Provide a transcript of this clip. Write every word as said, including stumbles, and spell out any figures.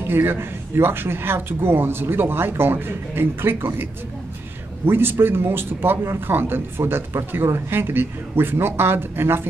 Behavior, you actually have to go on this little icon and click on it. We display the most popular content for that particular entity with no ad and nothing.